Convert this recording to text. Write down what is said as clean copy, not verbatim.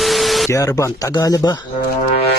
Kaya ba, ang Tagalog ba?